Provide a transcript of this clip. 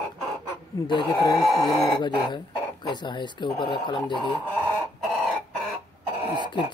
देखिए फ्रेंड्स, ये मुर्गा जो है कैसा है, इसके ऊपर का कलम देखिए, इसके।